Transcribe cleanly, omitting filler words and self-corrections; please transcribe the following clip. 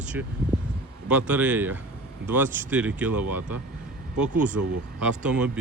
Батарея 24 кВт. По кузову автомобіль.